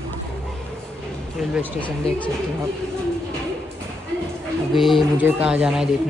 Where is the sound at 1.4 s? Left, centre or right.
Centre.